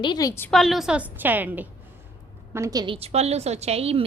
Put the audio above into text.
Rich pallus వచ్చాయండి మనకి, rich pallus వచ్చాయి.